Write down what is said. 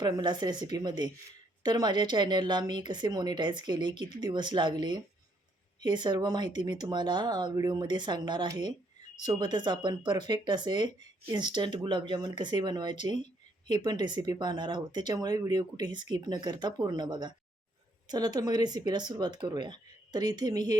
प्रमिलास रेसिपीमध्ये. तर माझ्या चॅनलला मी कसे मोनेटाईज केले, किती दिवस लागले, हे सर्व माहिती मी तुम्हाला व्हिडिओमध्ये सांगणार आहे. सोबतच आपण परफेक्ट असे इन्स्टंट गुलाबजामुन कसे बनवायचे हे पण रेसिपी पाहणार आहोत. त्याच्यामुळे व्हिडिओ कुठेही स्किप न करता पूर्ण बघा. चला तर मग रेसिपीला सुरुवात करूया. तर इथे मी हे